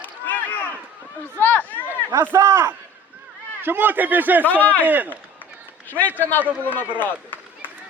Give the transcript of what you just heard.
Назад! Чому ти біжиш Давай! всередину? Швидше треба було набирати.